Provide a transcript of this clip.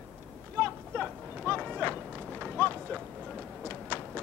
Officer! Officer! Officer!